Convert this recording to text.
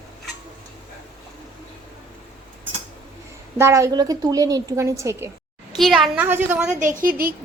দাঁড়াও, এগুলোকে তুলে নি একটুখানি ছেঁকে। কি রান্না হয়েছে তোমাদের দেখিয়ে দিই।